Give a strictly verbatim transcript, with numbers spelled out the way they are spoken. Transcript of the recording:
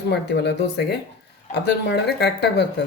ಮಾಡ್ತೀವಲ್ಲ ದೋಸೆಗೆ, ಅದನ್ನು ಮಾಡಿದ್ರೆ ಕರೆಕ್ಟಾಗಿ ಬರ್ತದೆ.